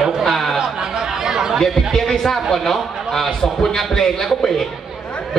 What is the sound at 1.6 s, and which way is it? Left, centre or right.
A man's voice, centre.